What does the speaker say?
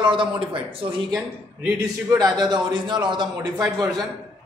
Or the modified. So he can redistribute either the original or the modified version.